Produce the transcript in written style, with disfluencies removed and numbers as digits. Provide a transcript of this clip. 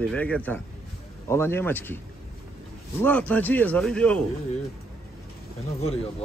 Vegeta, ona njemački. Zlatna džijeza, vidi ovo. Je. Eno gori.